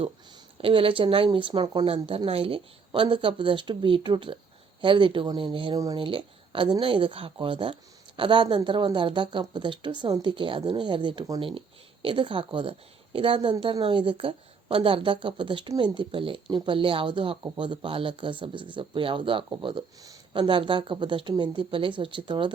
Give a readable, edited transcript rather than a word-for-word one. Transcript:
ಇವೆಲ್ಲ ಚೆನ್ನಾಗಿ ಮಿಕ್ಸ್ ಮಾಡ್ಕೊಂಡ ನಂತರ ನಾ ಇಲ್ಲಿ 1 ಕಪ್ದಷ್ಟು ಬೀಟ್ರೂಟ್ ಹೆರಿದಿಟ್ಟುಕೊಂಡೀನಿ ಹೆರುಮಣಿಲಿ, ಅದನ್ನು ಇದಕ್ಕೆ ಹಾಕೊಳ್ಳೋದು. ಅದಾದ ನಂತರ ಒಂದು ಅರ್ಧ ಕಪ್ದಷ್ಟು ಸೌತೆಕಾಯಿ ಅದನ್ನು ಹೆರಿದಿಟ್ಟುಕೊಂಡೀನಿ, ಇದಕ್ಕೆ ಹಾಕೋದು. ಇದಾದ ನಂತರ ನಾವು ಇದಕ್ಕೆ ಒಂದು ಅರ್ಧ ಕಪ್ಪದಷ್ಟು ಮೆಂತಿ ಪಲ್ಯ, ನೀವು ಪಲ್ಯ ಯಾವುದು ಹಾಕ್ಕೋಬೋದು, ಪಾಲಕ್, ಸಬ್ಬಸಿಗೆ ಸೊಪ್ಪು ಯಾವುದು ಹಾಕ್ಕೋಬೋದು. ಒಂದು ಅರ್ಧ ಕಪ್ಪದಷ್ಟು ಮೆಂತಿ ಪಲ್ಯ ಸ್ವಚ್ಛ ತೊಳೆದು.